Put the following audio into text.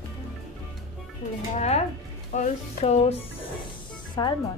We have also salmon.